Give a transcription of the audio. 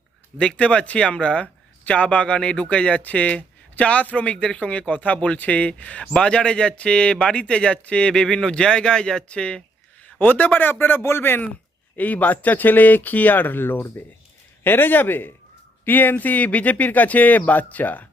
দেখতে পাচ্ছি আমরা চা বাগানে ঢুকে যাচ্ছে, চা শ্রমিকদের সঙ্গে কথা বলছে, বাজারে যাচ্ছে, বাড়িতে যাচ্ছে, বিভিন্ন জায়গায় যাচ্ছে। হতে পারে আপনারা বলবেন এই বাচ্চা ছেলে কি আর লড়বে, হেরে যাবে, টিএমসি বিজেপির কাছে বাচ্চা।